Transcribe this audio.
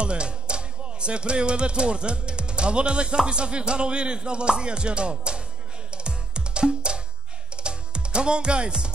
Se preu edhe tortën. A vonë edhe këta misafir të Hanoverit nga Vllaznia që janë. Come on, guys.